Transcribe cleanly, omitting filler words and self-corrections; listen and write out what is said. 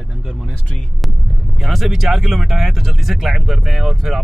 Dunker monastery यहाँ से भी 4 किलोमीटर है, तो जल्दी से क्लाइंब करते हैं और फिर।